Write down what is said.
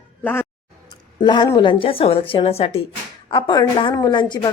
लहान लहान मुलांच्या संरक्षणासाठी आपण लहान मुलांची.